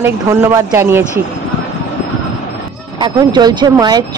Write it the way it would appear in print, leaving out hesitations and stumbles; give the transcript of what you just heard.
অনেক ধন্যবাদ জানিয়েছি। এখন চলছে মায়ের।